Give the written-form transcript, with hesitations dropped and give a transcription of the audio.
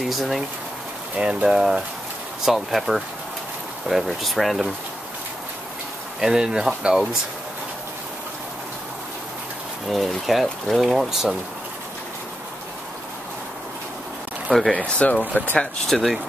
Seasoning and salt and pepper, whatever, just random. And then the hot dogs. And Kat really wants some. Okay, so attached to the